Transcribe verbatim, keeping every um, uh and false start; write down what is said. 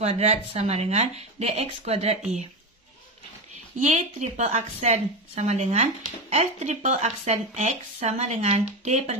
Kuadrat sama dengan dx kuadrat Y. Y triple aksen sama dengan F triple aksen X sama dengan D per.